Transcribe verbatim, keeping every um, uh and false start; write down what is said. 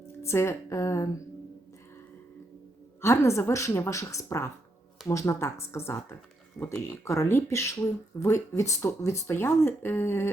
Це е, гарне завершення ваших справ, можна так сказати. От і королі пішли, ви відсто, відстояли е,